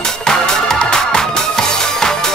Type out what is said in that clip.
(no speech)